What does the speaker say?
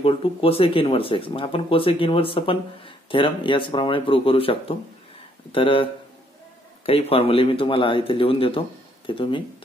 Equal to cosec inverse x. मग आपण cosec इनवर्सचा पण theorem याचप्रमाणे प्रूव्ह करू शकतो. तर काही फॉर्म्युले मी तुम्हाला इथे लिहून देतो, ते तुम्ही.